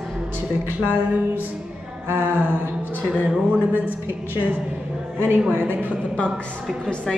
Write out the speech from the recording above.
to their clothes, to their ornaments, pictures, anywhere they put the bugs because they